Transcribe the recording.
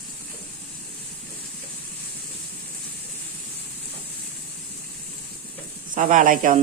സവാളയ്ക്ക് ഒന്ന്.